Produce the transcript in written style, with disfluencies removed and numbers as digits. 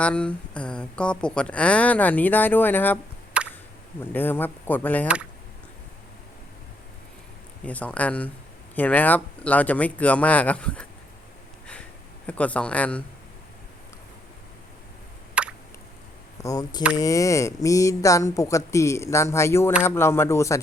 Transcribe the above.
นก็ปกติด่านนี้ได้ด้วยนะครับ เหมือนเดิมครับ กดไปเลยครับ นี่สองอัน เห็นไหมครับ เราจะไม่เกลือมากครับ ถ้ากดสองอัน โอเค มีดันปกติ ดันพายุนะครับ เรามาดูส